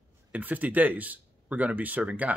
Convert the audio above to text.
In 50 days, we're going to be serving God.